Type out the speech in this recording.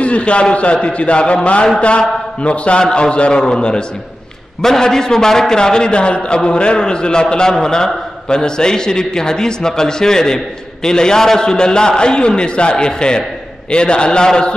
خیال وساتي چې د هغه مال ته نقصان او ضرر ونه رسي. بل حدیث مبارک کې راغلی د حضرت ابو هريره رضی الله تعالی عنہ نه په نسائی شریف کې حدیث نقل شوی دی، قیل یا رسول الله ای النساء خیر، اے د الله رسول.